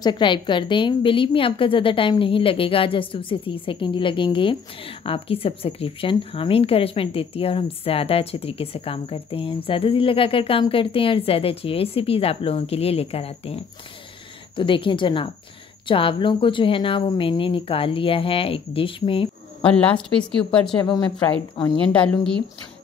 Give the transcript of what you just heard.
Subscribe कर दें। Believe me, आपका ज़्यादा टाइम नहीं लगेगा, जस्ट 2 से 3 सेकेंड ही लगेंगे। आपकी सब्सक्रिप्शन हमें इंकरेजमेंट देती है और हम ज़्यादा अच्छे तरीके से काम करते हैं, ज़्यादा दिल लगा कर काम करते हैं और ज़्यादा अच्छी रेसिपीज़ आप लोगों के लिए लेकर आते हैं। तो देखें जनाब, चावलों को जो है ना वो मैंने निकाल लिया है एक डिश में और लास्ट पे इसके ऊपर जो है वो मैं फ्राइड ऑनियन डालूँगी।